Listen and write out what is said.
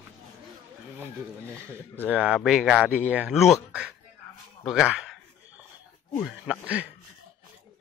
Giờ bê gà đi luộc. Luộc gà. Ui, nặng thế.